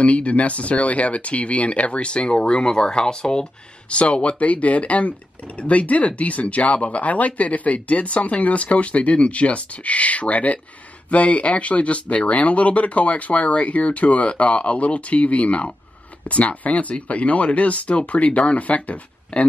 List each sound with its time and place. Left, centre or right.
0.0 s speech: left